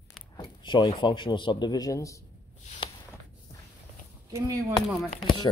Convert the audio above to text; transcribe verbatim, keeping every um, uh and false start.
Showing functional subdivisions. Give me one moment, 'cause Sure.